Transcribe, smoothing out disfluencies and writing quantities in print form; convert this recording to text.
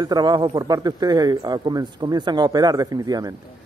El trabajo por parte de ustedes comienzan a operar definitivamente.